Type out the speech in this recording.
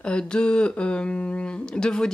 de vos